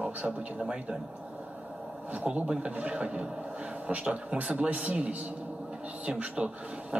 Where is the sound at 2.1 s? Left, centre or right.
Right.